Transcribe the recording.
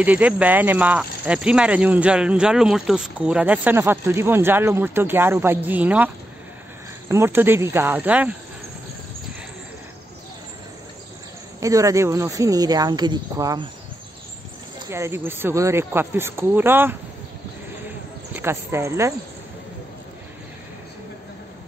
Vedete bene, ma prima era di un giallo molto scuro, adesso hanno fatto tipo un giallo molto chiaro, paglino, è molto delicato, eh? Ed ora devono finire anche di qua. Era di questo colore qua più scuro il castello.